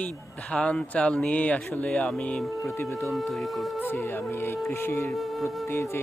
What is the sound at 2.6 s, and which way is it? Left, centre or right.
Speech, left.